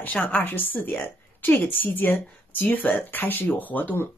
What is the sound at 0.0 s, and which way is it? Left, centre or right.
Speech, left.